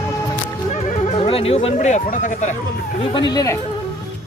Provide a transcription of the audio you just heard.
ನೀವು ಬಂದ್ಬಿಡಿ, ಫೋಟೋ ತಗೋತಾರೆ. ನೀವು ಬನ್ನಿ ಇಲ್ಲೇನೆ.